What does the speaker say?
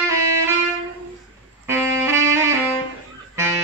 (no speech)